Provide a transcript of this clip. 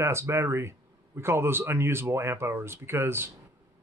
Ass battery, we call those unusable amp hours because